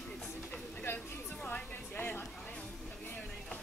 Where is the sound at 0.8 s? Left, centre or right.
Left.